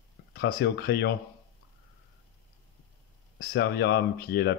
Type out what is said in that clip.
Tracé au crayon servira à me plier la